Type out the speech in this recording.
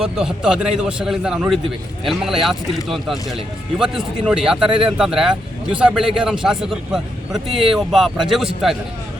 ಇವತ್ತು 10-15 ವರ್ಷಗಳಿಂದ ನಾವು ನೋಡಿದ್ದೀವಿ ನೆಲಮಂಗಲ ಯಾವ ಸ್ಥಿತಿಲಿತ್ತು ಅಂತೇಳಿ. ಇವತ್ತಿನ ಸ್ಥಿತಿ ನೋಡಿ ಯಾವ ಥರ ಇದೆ ಅಂತಂದರೆ, ದಿವಸ ಬೆಳಿಗ್ಗೆ ನಮ್ಮ ಶಾಸಕರು ಪ್ರತಿ ಒಬ್ಬ ಪ್ರಜೆಗೂ ಸಿಗ್ತಾ ಇದ್ದಾರೆ.